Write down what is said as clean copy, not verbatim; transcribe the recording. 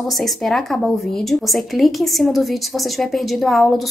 Você esperar acabar o vídeo, você clica em cima do vídeo se você tiver perdido a aula do